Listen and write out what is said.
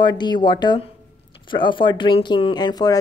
The water for drinking and for